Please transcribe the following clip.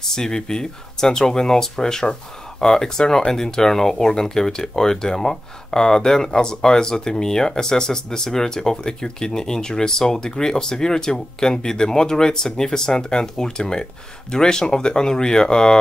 CVP, central venous pressure, external and internal organ cavity oedema. Then as azotemia assesses the severity of acute kidney injury. So degree of severity can be the moderate, significant, and ultimate. Duration of the anuria.